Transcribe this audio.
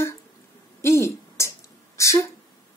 Eat, 吃。